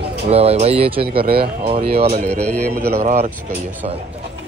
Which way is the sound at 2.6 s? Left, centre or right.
Right.